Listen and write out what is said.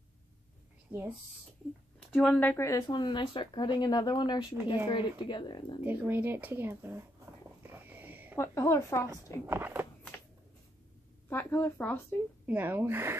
Yes. Do you want to decorate this one and I start cutting another one, or should we decorate it together and then decorate it together? What color frosting? That color frosting? No.